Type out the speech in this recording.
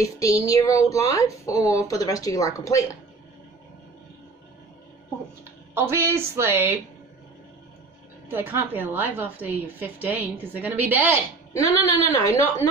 15-year-old life or for the rest of your life completely? Well, obviously, they can't be alive after you're 15 because they're going to be dead. No.